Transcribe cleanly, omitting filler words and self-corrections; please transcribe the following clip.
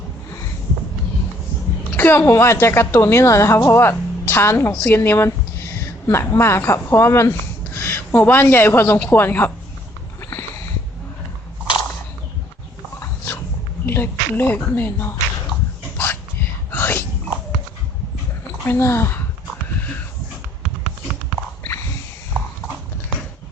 เครื่องผมอาจจะกระตุกนิดหน่อยนะครับ เพราะว่าชั้นของซีนนี้มัน หนักมากครับ เพราะว่ามัน หมู่บ้านใหญ่พอสมควรครับ เล็กๆแน่นอน เฮ้ย ไม่น่า